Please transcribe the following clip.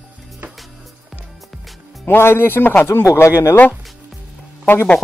म अहिले एकछिनमा खान्छु नि, भोक लाग्यो भने ल। अघि भर्खर।